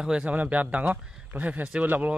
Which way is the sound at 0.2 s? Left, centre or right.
Right.